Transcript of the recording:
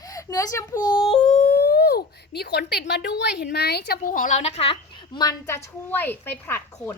เนื้อแชมพู มีขนติดมาด้วยเห็นไหมแชมพูของเรานะคะ มันจะช่วยไปผลัดขน